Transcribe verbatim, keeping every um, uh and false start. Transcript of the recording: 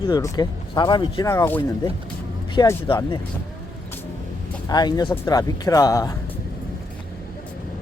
이렇게 사람이 지나가고 있는데 피하지도 않네. 아, 이 녀석들아, 비켜라.